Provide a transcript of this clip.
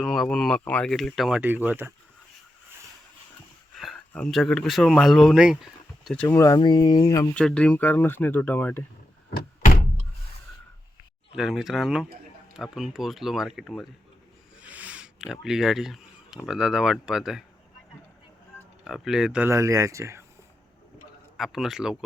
मग आपण मार्केटला टमाटे विकू आता. आमच्याकडे कसं मालभाव नाही, त्याच्यामुळं आम्ही आमच्या ड्रीम कारनंच नेतो टमाटे. तर मित्रांनो, आपण पोहोचलो मार्केटमध्ये. आपली गाडी, आपला दादा वाट पाहत आहे. आपले दलाल यायचे, आपणच लवकर.